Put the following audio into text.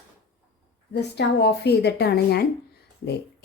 ഇത് stove off ചെയ്തിട്ടാണ് ഞാൻ.